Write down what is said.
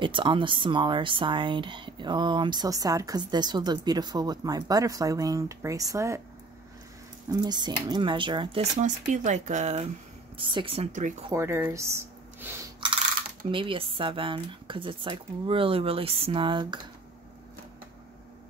It's on the smaller side. Oh, I'm so sad because this would look beautiful with my butterfly winged bracelet. Let me see. Let me measure. This must be like a 6 3/4, maybe a 7, because it's like really, really snug.